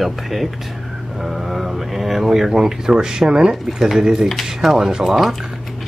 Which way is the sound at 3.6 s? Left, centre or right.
Centre.